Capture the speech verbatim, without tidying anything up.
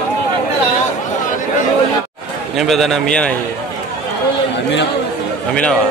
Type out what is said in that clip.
ఏం పెద్దనా మీయనా? అమ్మినావా?